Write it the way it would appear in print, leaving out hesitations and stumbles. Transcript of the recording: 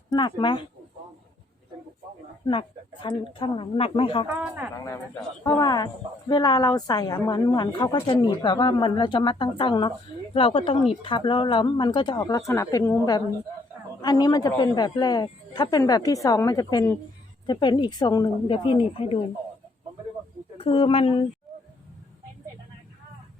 หนักไหม หนักคันข้างหลังหนักไหมคะ ก็หนัก เพราะว่าเวลาเราใส่อ่ะเหมือนเขาก็จะหนีบแบบว่าเหมือนเราจะมัดตั้งๆเนาะเราก็ต้องหนีบทับแล้วเรามันก็จะออกลักษณะเป็นงุ้มแบบนี้ อันนี้มันจะเป็นแบบแรก ถ้าเป็นแบบที่สองมันจะเป็นอีกทรงหนึ่งเดี๋ยวพี่หนีบให้ดู คือมัน